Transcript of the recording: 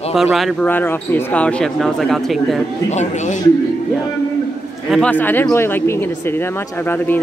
But Rider for Rider offered me a scholarship, and I was like, I'll take that. Oh, really? Yeah. And plus, I didn't really like being in the city that much. I'd rather be in